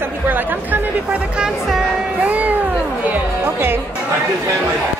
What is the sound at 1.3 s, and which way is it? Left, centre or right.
Music, centre.